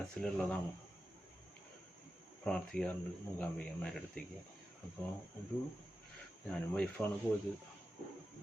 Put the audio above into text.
മനസ്സിലുള്ളതാണ്, പ്രാർത്ഥിക്കാറുണ്ട് മൂകാംബിക അമ്മയുടെ അടുത്തേക്ക്. അപ്പോൾ ഒരു ഞാനും വൈഫാണ് പോയത്.